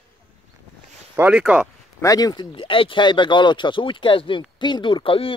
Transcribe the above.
Palika, megyünk egy helybe galocshoz, úgy kezdünk, pindurka ül.